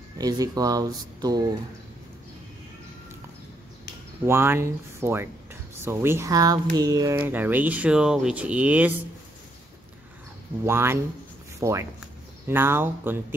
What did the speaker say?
Is equals to 1/4. So we have here the ratio, which is 1/4. Now continue.